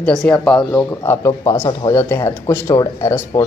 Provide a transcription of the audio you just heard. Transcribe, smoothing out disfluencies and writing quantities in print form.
जैसे आप लोग पास आउट हो जाते हैं तो कुछ स्टूडेंट एरोस्पोर्ट।